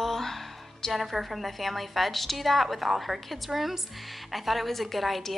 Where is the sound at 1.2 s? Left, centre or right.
Centre.